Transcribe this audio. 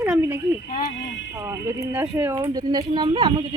নামবি নাকি? হ্যাঁ হ্যাঁ। যতীন দাসে, ও যতীন দাসে নামবে, আমি যতীন।